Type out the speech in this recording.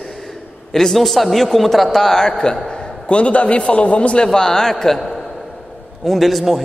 Eles não sabiam como tratar a arca. Quando Davi falou, vamos levar a arca, um deles morreu.